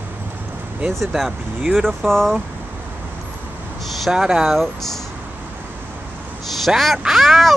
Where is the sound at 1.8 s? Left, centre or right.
Centre.